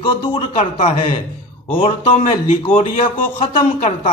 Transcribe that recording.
को दूर करता है, औरतों में लिकोरिया को खत्म करता।